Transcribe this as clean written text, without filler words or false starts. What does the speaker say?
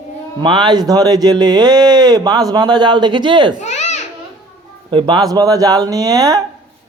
মাছ ধরে জেলে। এ বাঁশ বাঁধা জাল দেখেছিস? ওই বাঁশ বাঁধা জাল নিয়ে।